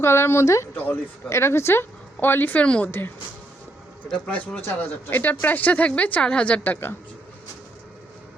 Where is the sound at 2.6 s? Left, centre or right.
Centre.